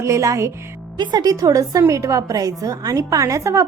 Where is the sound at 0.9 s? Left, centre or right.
Right.